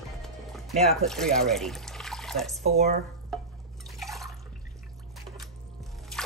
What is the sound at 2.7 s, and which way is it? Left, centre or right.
Speech, centre.